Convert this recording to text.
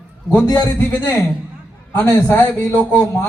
ગોંદિયારી થી વિને અને સાહેબ એ લોકો.